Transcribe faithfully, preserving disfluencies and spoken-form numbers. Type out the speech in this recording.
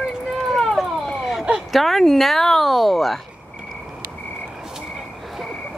Darnell! Darnell!